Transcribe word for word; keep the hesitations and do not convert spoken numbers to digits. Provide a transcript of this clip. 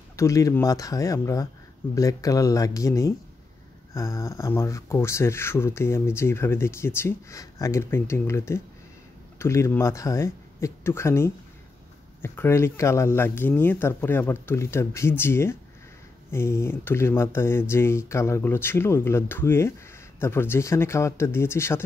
তুলির মাথায় আমরা ব্ল্যাক কালার লাগিয়ে নেই। আমার কোর্সের শুরুতেই আমি যেইভাবে দেখিয়েছি আগের পেন্টিংগুলোতে, তুলির মাথায় একটুখানি অ্যাক্রাইলিক কালার লাগিয়ে নিয়ে তারপরে আবার তুলিটা ভিজিয়ে এই তুলির মাথায় যেই কালারগুলো ছিল ওইগুলো ধুয়ে তারপর যেখানে কালারটা দিয়েছি সাথে।